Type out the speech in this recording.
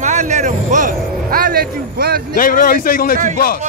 I let him bust. I let you bust. David Earl, he said he gonna let you bust.